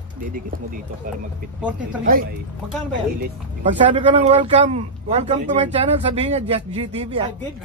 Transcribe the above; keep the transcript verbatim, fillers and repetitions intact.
Didikit mo dito para mag-fit. forty-three. Ay. Magkano ba yan? Gilid. Pag sabi ko ng welcome, welcome to my channel, sabihin niya Just G T V ah. I did.